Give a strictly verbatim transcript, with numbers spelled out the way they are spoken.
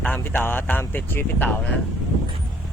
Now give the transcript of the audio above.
ตามพี่เต๋าตามติดชีวิตพี่เต๋านะ